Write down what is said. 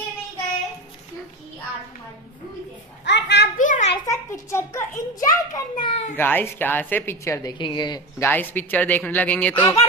नहीं गए क्योंकि आज हमारी मूवी और आप भी हमारे साथ पिक्चर को एंजॉय करना। गाइस क्या से पिक्चर देखेंगे? गाइस पिक्चर देखने लगेंगे तो।